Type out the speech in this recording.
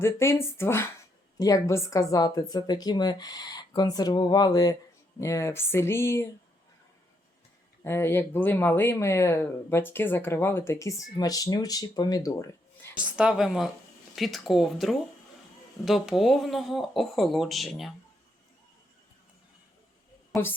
Дитинства, як би сказати, це такі ми консервували в селі. Як були малими, батьки закривали такі смачнючі помідори. Ставимо під ковдру до повного охолодження.